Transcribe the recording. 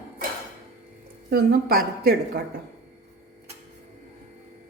ഇതൊന്ന് പരത്തിയെടുക്കാം കേട്ടോ.